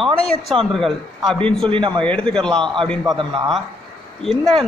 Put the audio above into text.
நாணயச் சான்றுகள் அப்படின்னு சொல்லி நம்ம எடுத்துக்கலாம் அப்படின்னு பார்த்தோம்னா என்ன?